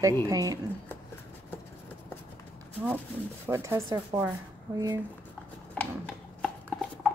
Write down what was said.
Thick paint. Well, that's what tests are for. Will you?